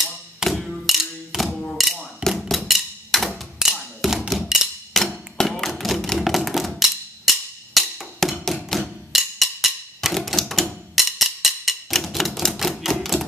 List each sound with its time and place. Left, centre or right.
0.4 s music: centre
1.8 s mechanisms: centre
2.5 s wood block: centre
3.5 s music: centre
4.3 s a sound: centre
4.9 s hammer: centre
5.4 s tap: centre
6.1 s wood block: centre
10.1 s typewriter: centre
11.0 s music: centre
12.5 s typewriter: centre